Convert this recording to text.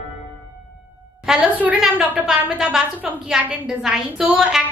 Hello student, I am Doctor Paromita Basu from Key Art and Design. So.